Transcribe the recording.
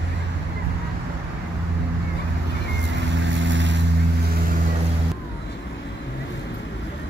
(no speech)